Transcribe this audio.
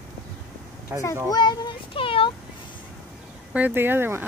It's like waving its tail. Where'd the other one?